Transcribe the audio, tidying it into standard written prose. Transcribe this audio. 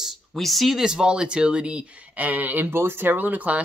We see this volatility in both Terra Luna Classic.